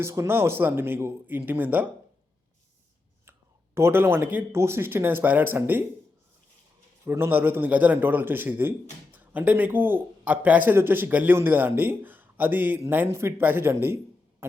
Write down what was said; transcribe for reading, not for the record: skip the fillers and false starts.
తీసుకున్నా వస్తుందండి మీకు ఇంటి మీద. టోటల్ మనకి 269 స్క్వేర్ యార్డ్స్ అండి. 269 గజాలు అండి టోటల్ వచ్చేసి ఇది. అంటే మీకు ఆ ప్యాసేజ్ వచ్చేసి గల్లీ ఉంది కదండి, అది 9 ఫీట్ ప్యాసేజ్ అండి.